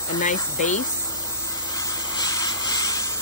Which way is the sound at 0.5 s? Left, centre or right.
Left.